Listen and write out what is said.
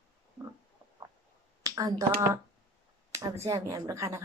अन्त अब चाहिँ हामी हाम्रो खाना।